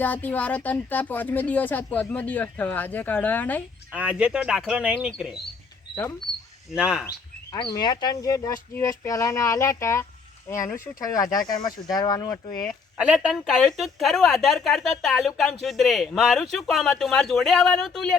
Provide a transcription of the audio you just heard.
જાતિ વાળો તને ત્યાં પાંચમે દિવસ, આજ પાંચમો દિવસ થયો, આજે કઢાયા નહીં? આજે તો દાખલો નહીં નીકળે. ચમ? ના. અને મેં તને જે 10 દિવસ પહેલાના આલ્યા હતા એનું શું થયું? આધાર કાર્ડમાં સુધારવાનું હતું એ. અલે તને કહ્યું તું જ ખરું, આધાર કાર્ડ તો તાલુકામાં સુધરે. મારું શું કામ હતું? મારે જોડે આવવાનું તું લે.